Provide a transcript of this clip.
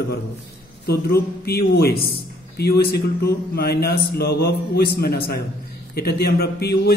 পারবো। তদ্রূপ pOH equal to minus log of OH minus ion, এটা দিয়ে আমরা পিওএইচ।